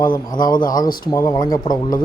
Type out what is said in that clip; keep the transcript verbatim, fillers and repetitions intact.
மாதம், அதாவது ஆகஸ்ட் மாதம் வழங்கப்பட உள்ளது.